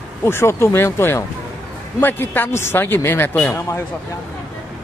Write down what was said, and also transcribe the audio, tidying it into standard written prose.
Puxou tu mesmo, Tonhão. Como é que tá no sangue mesmo, é, Tonhão? Não, mas eu só tenho a minha.